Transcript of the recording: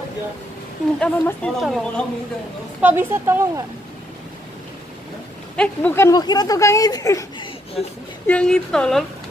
Minta sama Mas tolong. Pak bisa tolong nggak? Bukan, gua kira tukang itu. Yang itu loh.